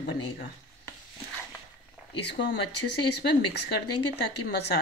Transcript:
बनेगा। इसको हम अच्छे से इसमें मिक्स कर देंगे ताकि मसाला।